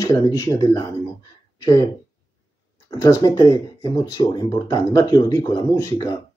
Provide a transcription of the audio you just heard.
È la medicina dell'animo, cioè trasmettere emozioni è importante. Infatti io lo dico, la musica.